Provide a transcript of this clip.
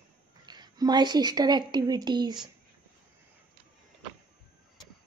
My sister activities.